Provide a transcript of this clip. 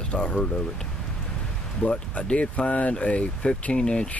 I heard of it. But I did find a 15-inch